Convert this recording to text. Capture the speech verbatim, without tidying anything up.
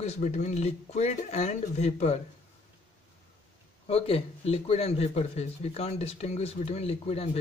Between liquid and vapor. Okay, liquid and vapor phase. We can't distinguish between liquid and vapor.